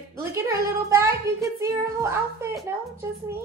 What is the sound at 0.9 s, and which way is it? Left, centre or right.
A child's voice, centre.